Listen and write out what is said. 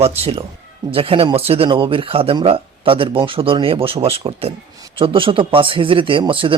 ছিল, যেখানে মসজিদে নববীর খাদেমরা তাদের বংশধর নিয়ে বসবাস করতেন। 1405 হিজরিতে মসজিদে